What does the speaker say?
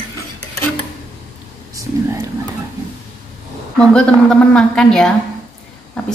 Bismillahirrahmanirrahim. Monggo teman-teman makan ya. Tapi